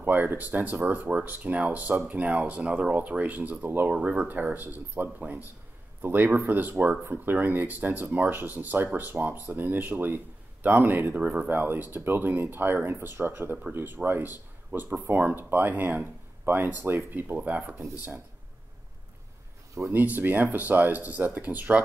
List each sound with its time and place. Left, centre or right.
0.0 s speech: right
3.9 s speech: centre
17.4 s speech: right
19.9 s speech: right